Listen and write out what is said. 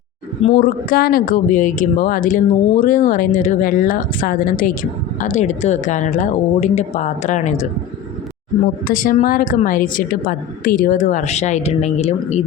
മുറുക്കാനൊക്കെ ഉപയോഗിക്കുമ്പോൾ അതിൽ നൂറ് എന്ന് പറയുന്നൊരു വെള്ള സാധനം തേക്കും. അതെടുത്ത് വെക്കാനുള്ള ഓടിന്റെ പാത്രമാണിത്. മുത്തശ്ശന്മാരൊക്കെ മരിച്ചിട്ട് 10-20 വർഷമായിട്ടുണ്ടെങ്കിലും.